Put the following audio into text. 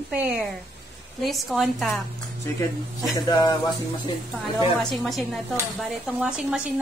Pair. Please contact. Second washing machine. Pangalawang washing machine na to. Bale, itong washing machine.